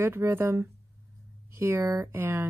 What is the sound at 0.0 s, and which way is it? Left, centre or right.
Speech, right.